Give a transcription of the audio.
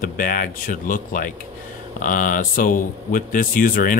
The bag should look like. So with this user